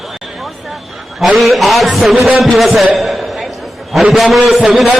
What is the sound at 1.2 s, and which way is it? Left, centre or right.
A man's voice, centre.